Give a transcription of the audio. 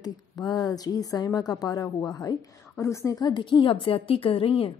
बस जी साइमा का पारा हुआ हाई और उसने कहा देखिए आप ज़्यादती कर रही हैं।